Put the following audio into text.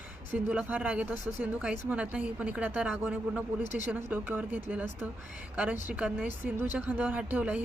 सिंधूला फार राग येत असतो. सिंधू काहीच म्हणत नाही, पण इकडे आता राघवने पूर्ण पोलीस स्टेशनच डोक्यावर घेतलेलं असतं, कारण श्रीकांतने सिंधूच्या खांद्यावर हात ठेवला. ही.